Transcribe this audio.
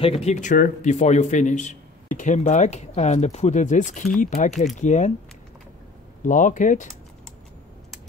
Take a picture before you finish. Came back and put this key back again. Lock it.